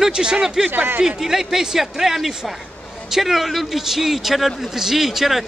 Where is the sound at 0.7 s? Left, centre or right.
Right.